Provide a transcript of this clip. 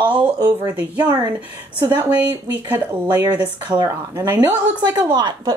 all over the yarn so that way we could layer this color on. And I know it looks like a lot, but